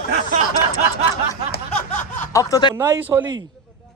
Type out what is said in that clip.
अब तो नाइस होली।